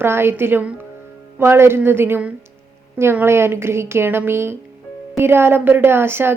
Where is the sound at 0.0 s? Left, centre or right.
Right.